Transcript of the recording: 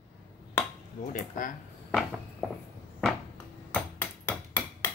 Lúa đẹp quá.